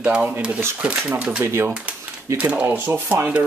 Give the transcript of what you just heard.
Down in the description of the video. You can also find the